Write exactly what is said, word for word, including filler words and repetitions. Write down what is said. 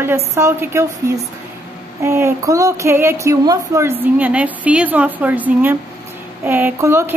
Olha só o que que eu fiz. É, coloquei aqui uma florzinha, né? Fiz uma florzinha, é, coloquei